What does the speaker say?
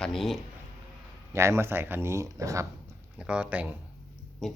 คันนี้ ย้ายมาใส่คันนี้นะครับ แล้วก็แต่ง นิด